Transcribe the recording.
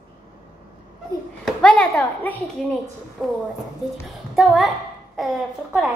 Voilà، توا نحيت lunettes ي وسديتي توا في القرعة.